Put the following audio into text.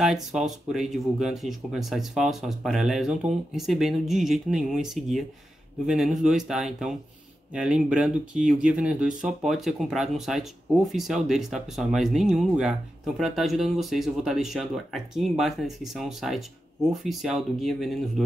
Sites falsos por aí divulgando, a gente comprando sites falsos, paralelos, não estão recebendo de jeito nenhum esse guia do Venenos 2, tá? Então, lembrando que o Guia Venenos 2 só pode ser comprado no site oficial deles, tá, pessoal? Mas nenhum lugar. Então, para estar ajudando vocês, eu vou estar deixando aqui embaixo na descrição o site oficial do Guia Venenos 2.